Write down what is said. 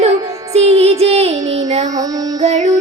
ಸಿಹಿಜೇನಿನ ಹೊಂಗಳು.